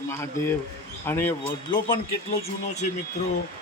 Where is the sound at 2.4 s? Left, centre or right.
Left.